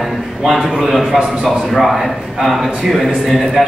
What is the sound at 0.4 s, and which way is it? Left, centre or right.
A man's voice, centre.